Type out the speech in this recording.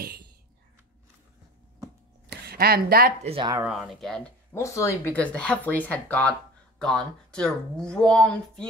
And that is an ironic end, mostly because the Heffleys had gone to the wrong